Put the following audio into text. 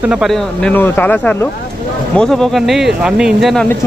నేను చాలాసార్లు మోసపోకండి, అన్ని ఇంజన్ అన్ని.